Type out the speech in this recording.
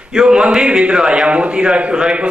यो मन्दिरभित्र यहाँ मूर्ति रहेको।